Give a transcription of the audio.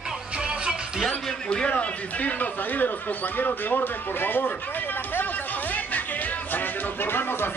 Si alguien pudiera asistirnos ahí de los compañeros de orden, por favor. Para que nos formemos.